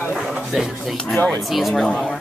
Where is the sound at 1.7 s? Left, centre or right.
Centre.